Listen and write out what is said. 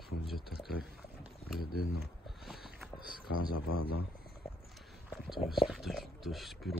Będzie taka jedyna skaza, wada. To jest tutaj dość.